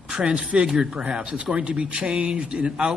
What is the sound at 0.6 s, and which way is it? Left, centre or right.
Speech, centre.